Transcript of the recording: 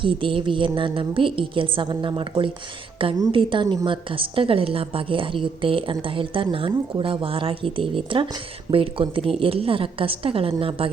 ಈ ದೇವಿಯನ್ನು ನಂಬಿ ಈ ಕೆಲಸವನ್ನು ಮಾಡ್ಕೊಳ್ಳಿ, ಖಂಡಿತ ನಿಮ್ಮ ಕಷ್ಟಗಳೆಲ್ಲ ಬಗೆಹರಿಯುತ್ತೆ ಅಂತ ಹೇಳ್ತಾ ನಾನು ಕೂಡ ವಾರಾಹಿ ದೇವಿ ಹತ್ರ ಬೇಡ್ಕೊತೀನಿ, ಎಲ್ಲರ ಕಷ್ಟಗಳನ್ನು.